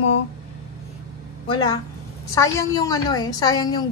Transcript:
Mo, wala. Sayang yung ano eh, sayang yung